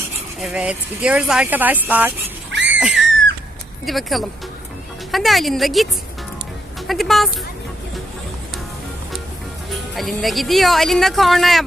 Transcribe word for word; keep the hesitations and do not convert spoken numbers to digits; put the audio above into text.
Evet, gidiyoruz arkadaşlar. Hadi bakalım. Hadi Alinda git. Hadi bas. Alinda gidiyor. Alinda kornaya.